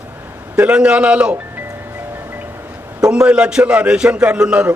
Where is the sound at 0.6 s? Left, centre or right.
Centre.